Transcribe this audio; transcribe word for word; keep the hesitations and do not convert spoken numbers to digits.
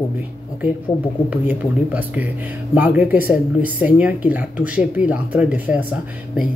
Pour lui, ok? Il faut beaucoup prier pour lui parce que malgré que c'est le Seigneur qui l'a touché, puis il est en train de faire ça, mais.